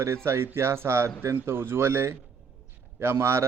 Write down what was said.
इतिहास हा अत्यंत उज्ज्वल आहे. या.